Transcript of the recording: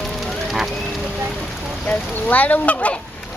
Just let them rip.